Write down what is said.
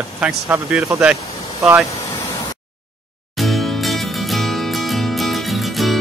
Thanks. Have a beautiful day. Bye.